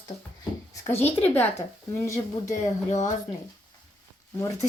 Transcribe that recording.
Скажіть, ребята, він же буде грязний. Можете.